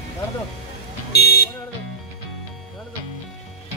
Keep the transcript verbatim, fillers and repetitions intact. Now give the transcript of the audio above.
जाने दो, जाने दो, जाने दो।